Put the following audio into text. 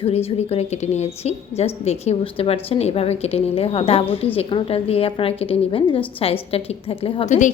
ঝুরি ঝুরি করে কেটে নিয়েছি। জাস্ট দেখে বুঝতে পারছেন, এভাবে কেটে নিলে হবে। দাবটি যে কোনোটা দিয়ে আপনারা কেটে নেবেন, জাস্ট সাইজটা ঠিক থাকলে হবে। তো।